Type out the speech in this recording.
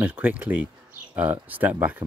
To quickly step back a